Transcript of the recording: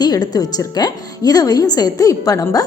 எடுத்து வச்சுருக்கேன். இதையும் சேர்த்து இப்போ நம்ம